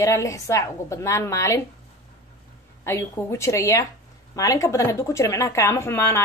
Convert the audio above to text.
Yaraan 6 saac, ugu badnaan maalin ayuu kuugu jirayaa. Maalin ka badan hadduu ku jira, micnaha kaama xumaanayo.